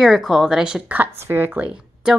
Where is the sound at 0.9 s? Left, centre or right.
Right.